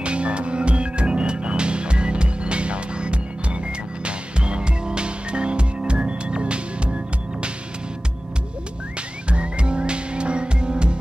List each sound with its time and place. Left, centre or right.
0.0 s music: right
9.3 s music: right